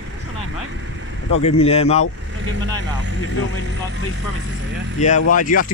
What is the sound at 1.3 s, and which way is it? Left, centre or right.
Speech, centre.